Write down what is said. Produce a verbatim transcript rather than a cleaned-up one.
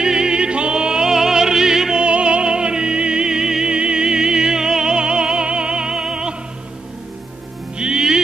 Armonia.